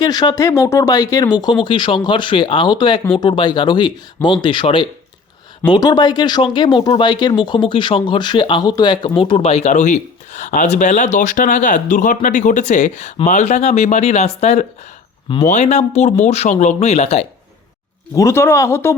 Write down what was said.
এর সাথে মোটর বাইকের মুখোমুখি সংঘর্ষে আহত এক মোটর বাইক আরোহী মন্তেশ্বরে। মোটর বাইকের সঙ্গে মোটর বাইকের মুখোমুখি সংঘর্ষে আহত এক মোটর বাইক আরোহী। আজ বেলা 10টা নাগাদ দুর্ঘটনাটি ঘটেছে মালডাঙ্গা মেমারি রাস্তার ময়নামপুর মোড় সংলগ্ন এলাকায়। গুরুতর আহত।